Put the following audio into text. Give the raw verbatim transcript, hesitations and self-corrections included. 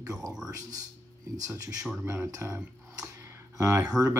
go over in such a short amount of time. Uh, I heard about.